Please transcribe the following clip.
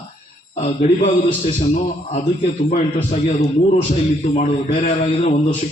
ಗಡಿಭಾಗದ ಸ್ಟೇಷನ್ನು, ಅದಕ್ಕೆ ತುಂಬ ಇಂಟ್ರೆಸ್ಟ್ ಆಗಿ ಅದು 3 ವರ್ಷ ಇಲ್ಲಿದ್ದು ಮಾಡೋದು. ಬೇರೆ ಯಾರಾಗಿದ್ರೆ ಒಂದು ವರ್ಷಕ್ಕೆ.